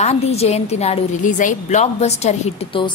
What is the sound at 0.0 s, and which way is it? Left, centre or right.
A woman's voice, left.